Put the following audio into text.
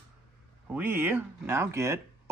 We now get